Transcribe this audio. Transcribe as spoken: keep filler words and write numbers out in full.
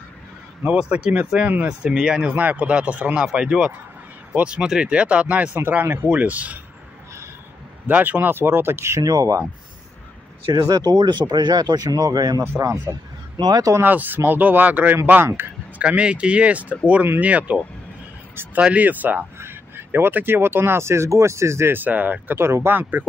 Но вот с такими ценностями я не знаю, куда эта страна пойдет. Вот смотрите, это одна из центральных улиц. Дальше у нас ворота Кишинева. Через эту улицу проезжает очень много иностранцев. Но это у нас Молдова Агроимбанк. Скамейки есть, урн нету. Столица. И вот такие вот у нас есть гости здесь, которые в банк приходят.